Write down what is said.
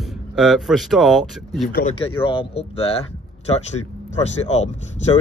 For a start, you've got to get your arm up there to actually press it on. So